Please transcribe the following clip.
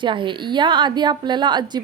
आहे. याआधी आपल्याला अजिबात.